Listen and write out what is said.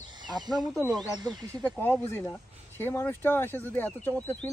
আপনার মতো লোক একদম কৃষিতে কম বুঝি না, সেই মানুষটাও এসে যদি এত চমৎকার ফিল।